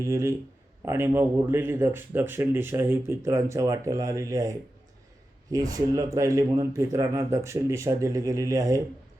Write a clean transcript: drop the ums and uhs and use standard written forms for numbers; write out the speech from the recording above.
गेली आणि मग उरलेली दक्षिण दिशा ही पितरांच्या वाट्याला आलेली आहे. ही शिल्लक राहिली म्हणून पितरांना दक्षिण दिशा दिली गेलेली आहे.